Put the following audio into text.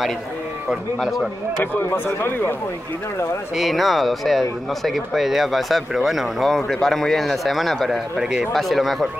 Amarilla, por mala suerte. ¿Qué puede pasar en Oliva? Y no, o sea, no sé qué puede llegar a pasar, pero bueno, nos vamos a preparar muy bien la semana para que pase lo mejor.